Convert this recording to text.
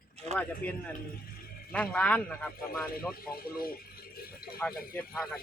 ไม่ว่าจะเป็นอัน นั่งร้านนะครับเข้ามาในรถของคุณลุง พากันเก็บพากัน